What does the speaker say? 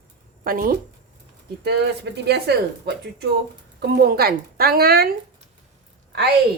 Apa ni? Kita seperti biasa buat cucur kembung kan. Tangan, air.